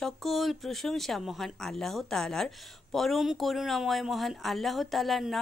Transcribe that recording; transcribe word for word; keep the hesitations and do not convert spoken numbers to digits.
সকল প্রশংসা মহান আল্লাহ তাআলার, পরম করুণাময় মহান আল্লাহ তাআলার।